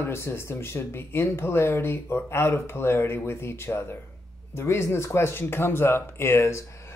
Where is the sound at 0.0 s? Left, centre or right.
Left.